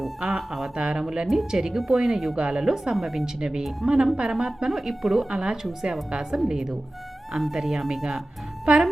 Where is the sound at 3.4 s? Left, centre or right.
Centre.